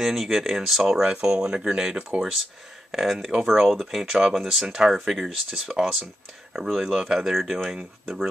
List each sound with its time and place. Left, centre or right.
0.0 s speech: centre
1.0 s speech: centre
2.9 s speech: centre